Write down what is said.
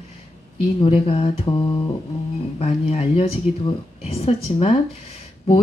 이 노래가 더 많이 알려지기도 했었지만.